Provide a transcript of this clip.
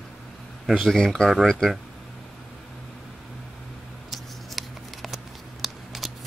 Here's the game card right there.